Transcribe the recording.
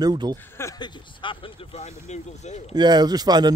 Noodle. I just happened to find a noodle zero. Yeah, I'll just find a